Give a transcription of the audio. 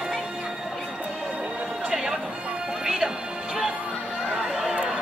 北大和フリーダムいきます。